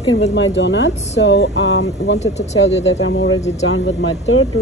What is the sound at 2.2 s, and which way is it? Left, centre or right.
Speech, left.